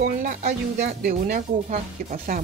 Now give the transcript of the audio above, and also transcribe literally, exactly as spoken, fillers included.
Con la ayuda de una aguja que pasamos.